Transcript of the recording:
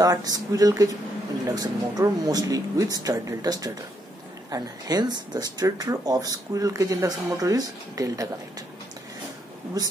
Start squirrel cage induction motor mostly with star delta stator, and hence the stator of squirrel cage induction motor is delta connected. We